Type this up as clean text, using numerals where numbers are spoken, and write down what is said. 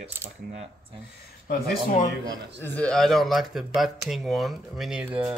Get stuck in that thing. But this one is, I don't like the Batking one. We need.